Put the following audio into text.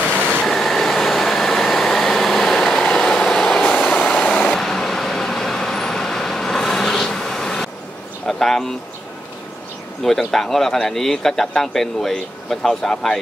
ตาม หน่วยต่างๆของเราขณะนี้ก็จัดตั้งเป็นหน่วยบรรเทาสาธารณภัย